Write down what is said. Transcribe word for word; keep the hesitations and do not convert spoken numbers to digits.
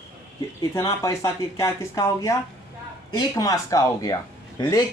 कि इतना पैसा कि क्या किसका हो गया, एक मास का हो गया। लेकिन।